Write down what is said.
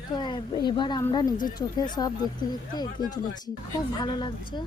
তো এবার আমরা নিজের চোখে সব দেখতে দেখতে এগিয়ে চলেছি, খুব ভালো লাগছে।